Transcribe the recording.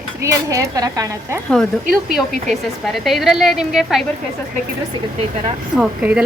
Real hair ತರ ಕಾಣುತ್ತೆ. ಇದು POP phases ಬರುತ್ತೆ. ಇದರಲ್ಲೇ ನಿಮಗೆ ಫೈಬರ್ ಫೇಸಸ್ ಬೇಕಿದ್ರು ಸಿಗುತ್ತೆ ಈ ತರ. ಓಕೆ, ಇದೆಲ್ಲ.